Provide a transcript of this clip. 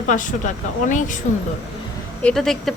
500 টাকা, অনেক সুন্দর। এটা দেখতে।